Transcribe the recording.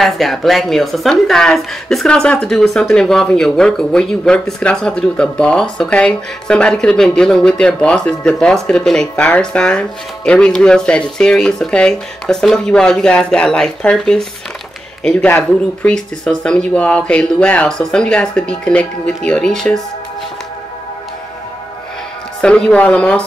Guys got blackmail. So some of you guys, this could also have to do with something involving your work or where you work. This could also have to do with a boss, okay? Somebody could have been dealing with their bosses. The boss could have been a fire sign, Aries, Leo, Sagittarius, okay? For some of you all, you guys got life purpose and you got voodoo priestess. So some of you all, okay, luau. So some of you guys could be connecting with the Orishas. Some of you all, I'm also